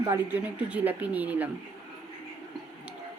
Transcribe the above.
বাড়ির জন্য একটু জিলাপি নিয়ে নিলাম।